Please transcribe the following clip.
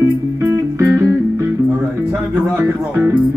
All right, time to rock and roll.